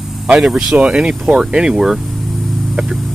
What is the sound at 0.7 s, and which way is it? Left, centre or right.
Speech, right.